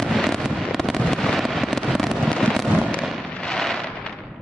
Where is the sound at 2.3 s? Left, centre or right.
Centre.